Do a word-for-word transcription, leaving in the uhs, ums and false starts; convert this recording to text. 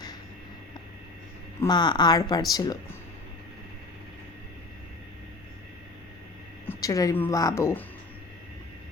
మా ఆడపడుచులు. చూడండి మా బాబు.